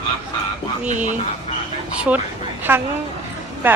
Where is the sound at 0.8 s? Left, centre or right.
Right.